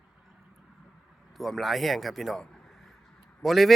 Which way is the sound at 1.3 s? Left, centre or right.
Centre.